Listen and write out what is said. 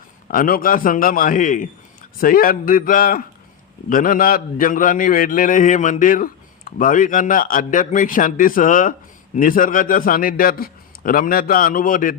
अनोखा संगम आहे. सह्याद्रीचा घनदाट जंगलांनी वेढलेले हे मंदिर भाविकांना आध्यात्मिक शांतीसह निसर्गाच्या सानिध्यात रमण्याचा अनुभव देते.